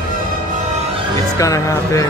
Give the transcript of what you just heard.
It's gonna happen.